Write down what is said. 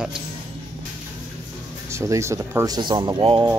So these are the purses on the wall.